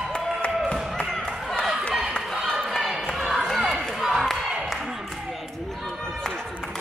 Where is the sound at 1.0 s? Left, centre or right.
Centre.